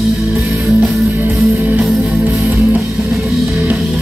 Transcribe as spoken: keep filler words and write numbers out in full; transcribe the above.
(no speech)